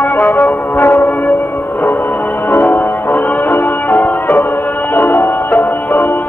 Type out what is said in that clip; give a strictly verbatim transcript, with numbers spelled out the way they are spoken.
(no speech)